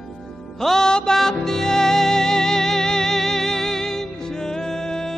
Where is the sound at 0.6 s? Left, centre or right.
Centre.